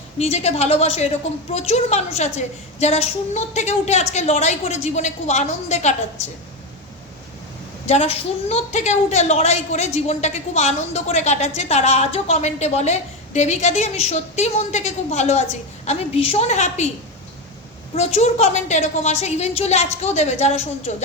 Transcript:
নিজেকে ভালোবাসো। এরকম প্রচুর মানুষ আছে যারা শূন্য থেকে উঠে আজকে লড়াই করে জীবনে খুব আনন্দে কাটাচ্ছে। যারা শূন্য থেকে উঠে লড়াই করে জীবনটাকে খুব আনন্দ করে কাটাচ্ছে, তারা আজও কমেন্টে বলে, দেবিকাদি আমি সত্যিই মন থেকে খুব ভালো আছি, আমি ভীষণ হ্যাপি। প্রচুর কমেন্ট এরকম আসে, ইভেনচুয়ালি আজকেও দেবে যারা শুনছো।